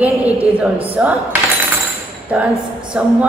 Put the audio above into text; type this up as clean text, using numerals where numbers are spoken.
Again it is also turns somewhat.